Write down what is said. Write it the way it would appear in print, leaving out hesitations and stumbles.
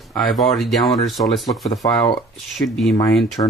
I've already downloaded it, so let's look for the file. It should be in my internal.